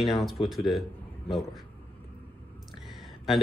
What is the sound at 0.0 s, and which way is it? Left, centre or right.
Speech, centre.